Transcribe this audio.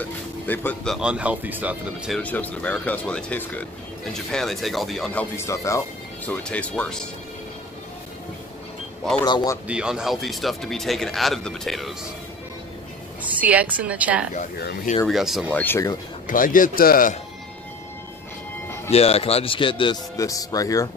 They put the unhealthy stuff in the potato chips in America, that's why they taste good. In Japan, they take all the unhealthy stuff out, so it tastes worse. Why would I want the unhealthy stuff to be taken out of the potatoes? CX in the chat. What we got here? And here we got some like chicken. Can I get, yeah, can I just get this right here?